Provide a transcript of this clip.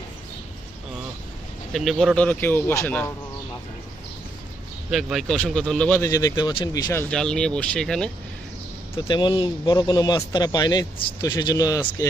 এমনি বড় টড় কেউ বসে না। যাক ভাইকে অসংখ্য ধন্যবাদ। এই যে দেখতে পাচ্ছেন বিশাল জাল নিয়ে বসছে এখানে। তো তেমন বড় কোনো মাছ তারা পায় নাই, তো সেজন্য আজকে।